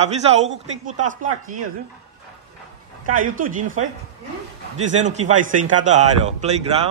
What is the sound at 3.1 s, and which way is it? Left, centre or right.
Speech, centre.